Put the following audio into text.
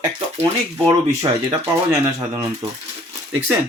একটা অনেক বড় বিষয় যেটা পাওয়া যায় না সাধারণত, দেখছেন?